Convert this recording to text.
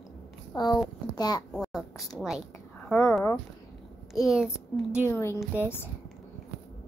Oh, that looks like her is doing this.